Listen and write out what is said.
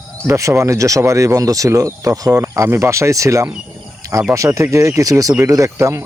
ব্যবসা বাণিজ্য সবারই বন্ধ ছিল, তখন আমি বাসায় ছিলাম। আর বাসায় থেকে কিছু কিছু ভিডিও দেখতাম।